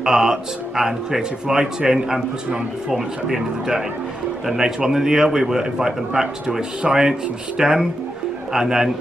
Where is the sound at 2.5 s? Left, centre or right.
Right.